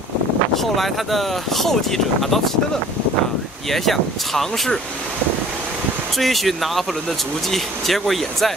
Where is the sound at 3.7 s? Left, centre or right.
Centre.